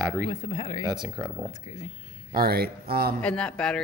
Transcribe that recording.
With the battery. That's incredible. That's crazy. All right. And that battery.